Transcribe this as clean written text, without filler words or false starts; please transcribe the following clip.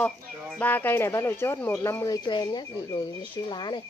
Ba cây này bắt đầu chốt 150 cho em nhé, bị lồi một xíu lá này.